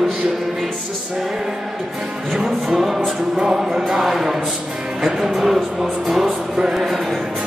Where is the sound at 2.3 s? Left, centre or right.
Centre.